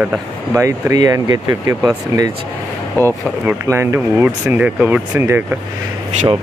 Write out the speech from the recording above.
കേട്ടോ. Buy 3 and get 50% offer. വുഡ്ലാൻഡും വുഡ്സിന്റെ ഒക്കെ shop.